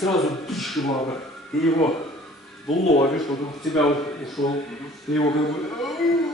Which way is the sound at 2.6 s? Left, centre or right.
Left.